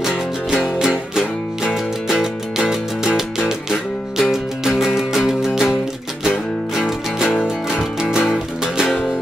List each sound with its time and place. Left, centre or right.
0.0 s music: centre